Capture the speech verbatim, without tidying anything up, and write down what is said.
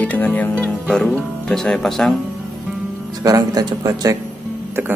Dengan yang baru sudah saya pasang. Sekarang kita coba cek tegangan.